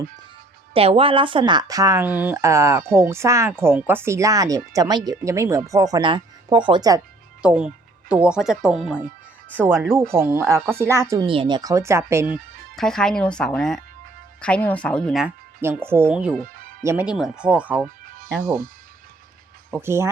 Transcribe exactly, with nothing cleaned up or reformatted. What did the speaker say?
แต่ว่าลักษณะทางโครงสร้างของก็อดซิลล่าเนี่ยจะไม่ยังไม่เหมือนพ่อเขานะพ่อเขาจะตรงตัวเขาจะตรงหน่อย ส่วนลูกของก็อดซิลล่าจูเนียร์เนี่ยเขาจะเป็นคล้ายๆไดโนเสาร์นะ คล้ายไดโนเสาร์อยู่นะ ยังโค้งอยู่ ยังไม่ได้เหมือนพ่อเขานะครับผม โอเคฮะ